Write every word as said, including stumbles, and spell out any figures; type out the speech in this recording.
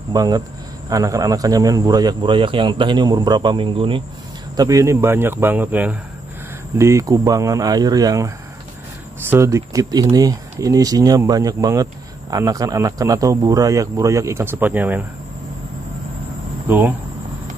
Banget anakan-anakannya men, burayak-burayak yang entah ini umur berapa minggu nih. Tapi ini banyak banget men. Di kubangan air yang sedikit ini, ini isinya banyak banget anakan-anakan atau burayak-burayak ikan sepatnya men. Tuh.